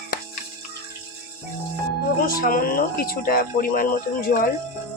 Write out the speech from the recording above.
এখন সামান্য কিছুটা পরিমাণ মতন জল।